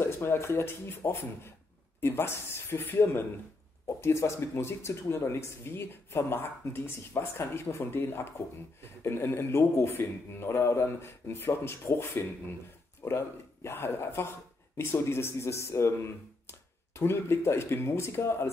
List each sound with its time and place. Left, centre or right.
0.0 s speech: left